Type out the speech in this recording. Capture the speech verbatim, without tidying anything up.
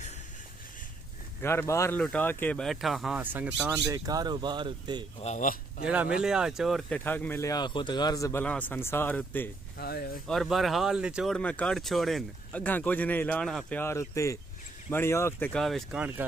घर बाहर लुटा के बैठा हाँ संगतां दे कारोबार उत्ते। वाह वाह। जेड़ा मिलिया चोर ते ठग मिलिया खुद गर्ज भला संसार उत्ते। और बहरहाल निचोड़ मैं कड़ छोड़न अग्गां कुछ नहीं लाना प्यार उत्ते। बनी औख ते काविश कान कर।